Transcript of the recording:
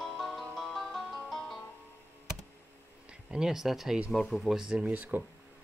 And yes, that's how you use multiple voices in Musicalh.